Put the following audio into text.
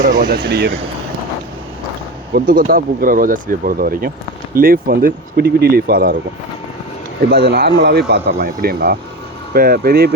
ரோஜா செடி இருக்குது. கொத்து கொத்தாக பூக்கிற ரோஜா செடியை பொறுத்த வரைக்கும் லீஃப் வந்து குட்டி குட்டி லீஃபாக தான் இருக்கும். இப்போ அது நார்மலாகவே பார்த்துடலாம். எப்படின்னா, இப்போ பெரிய.